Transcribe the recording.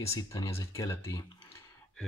Készíteni, ez egy keleti.